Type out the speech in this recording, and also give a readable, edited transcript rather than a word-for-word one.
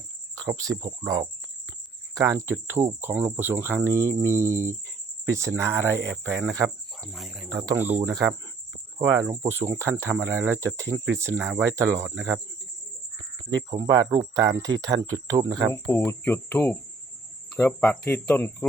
ครบ 16 ดอก การจุดธูปของหลวงปู่สวงครั้งนี้มีปริศนาอะไรแอบแฝงนะครับ ความหมายอะไร เราต้องดูนะครับ เพราะว่าหลวงปู่สวงท่านทำอะไรแล้วจะทิ้งปริศนาไว้ตลอดนะครับ นี่ผมวาดรูปตามที่ท่านจุดธูปนะครับ หลวงปู่จุดธูปแล้วปักที่ต้นกล้วย